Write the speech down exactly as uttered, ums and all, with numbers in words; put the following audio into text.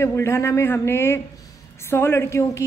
बुल्ढाना में हमने सौ लड़कियों की।